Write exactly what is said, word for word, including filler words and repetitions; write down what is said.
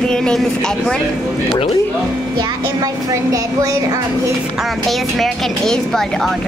Your name is Edwin. Really? Yeah, and my friend Edwin, um, his um, famous American is Buzz Aldrin.